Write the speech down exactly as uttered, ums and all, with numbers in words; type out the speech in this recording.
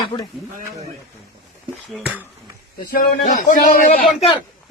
शेळवण्याला phone कर.